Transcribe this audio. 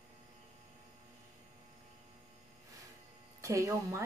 K-O.